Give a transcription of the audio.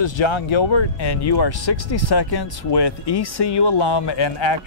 This is John Gilbert, and you are 60 Seconds with ECU alum and actor.